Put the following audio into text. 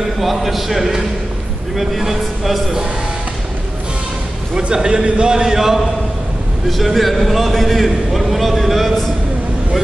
المعطل الشهير بمدينة آسفي، وتحية نضالية لجميع المناضلين والمناضلات.